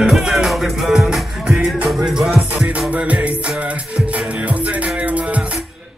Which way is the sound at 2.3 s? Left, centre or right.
Right.